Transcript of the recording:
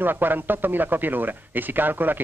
A 48.000 copie l'ora e si calcola che